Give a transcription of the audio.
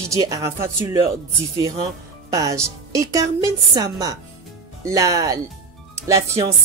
DJ Arafat sur leurs différentes pages. Et Carmen Sama, la fiancée.